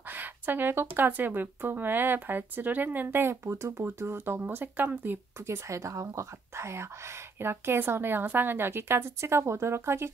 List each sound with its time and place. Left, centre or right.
0.0 s speech: right
3.4 s speech: right